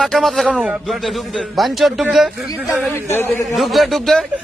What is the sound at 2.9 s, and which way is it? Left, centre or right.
Speech, left.